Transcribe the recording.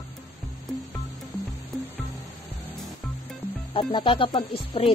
At nakakapag-spread.